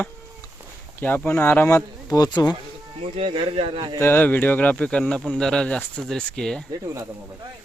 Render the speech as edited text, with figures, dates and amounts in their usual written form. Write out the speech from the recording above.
की आपण आरामात पोहोचू. मुझे घर जाना है. तर व्हिडिओग्राफी करणं पण जरा जास्तच रिस्की आहे. दे ठेवून आता मोबाईल.